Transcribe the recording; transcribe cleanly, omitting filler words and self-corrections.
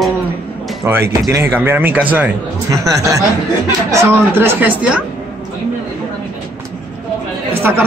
Oye, que tienes que cambiar mi casa, ¿eh? Son tres Hestia. Esta carta.